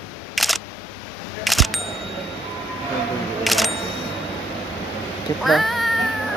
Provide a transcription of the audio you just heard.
Cute na.